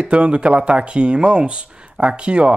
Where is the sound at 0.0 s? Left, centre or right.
Centre.